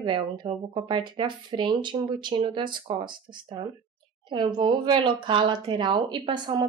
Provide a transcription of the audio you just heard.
Véu. Então, eu vou com a parte da frente embutindo das costas, tá? Então, eu vou overlocar a lateral e passar uma